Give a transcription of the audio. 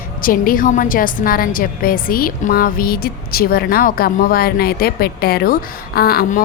చండీ హోమం చేస్తున్నారని చెప్పేసి మా వీధి చివరన ఒక అమ్మవారిని అయితే పెట్టారు. ఆ అమ్మ.